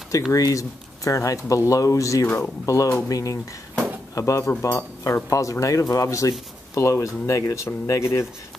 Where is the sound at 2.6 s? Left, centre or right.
Left.